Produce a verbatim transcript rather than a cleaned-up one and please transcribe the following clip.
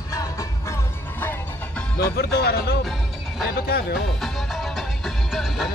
لو برضو ورا لو إيه بكافي هو.